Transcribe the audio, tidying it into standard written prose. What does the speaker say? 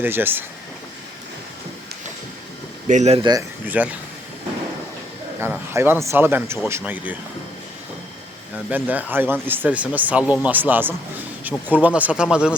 Edeceğiz. Belleri de güzel. Yani hayvanın salı benim çok hoşuma gidiyor. Yani ben de hayvan ister istemez sallı olması lazım. Şimdi kurbanda satamadığınız